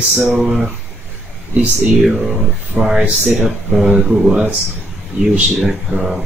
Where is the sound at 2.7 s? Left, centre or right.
Centre.